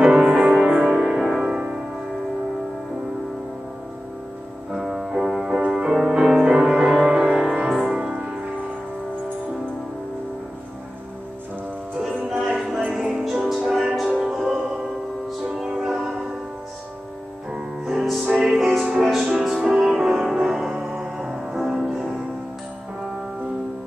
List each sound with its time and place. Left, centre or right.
0.0 s music: centre
4.7 s music: centre
12.4 s music: centre
15.6 s music: centre
17.5 s music: centre